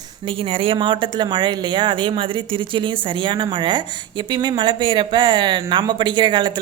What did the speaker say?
இன்றைக்கி நிறைய மாவட்டத்தில் மழை இல்லையா, அதே மாதிரி திருச்சிலையும் சரியான மழை. எப்பயுமே மழை பெய்கிறப்ப நாம் படிக்கிற காலத்தில்.